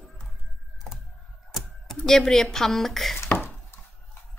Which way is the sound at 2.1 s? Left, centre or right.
Centre.